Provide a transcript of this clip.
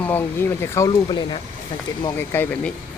มองอย่างนี้มันจะเข้ารูปไปเลยนะ สังเกตมองไกลๆแบบนี้